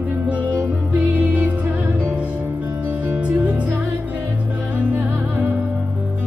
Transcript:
The moment we've touched till the time had run out.